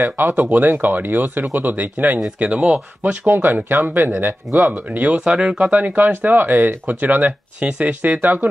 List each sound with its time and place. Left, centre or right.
0.0 s speech: right
2.4 s speech: centre
5.7 s speech: right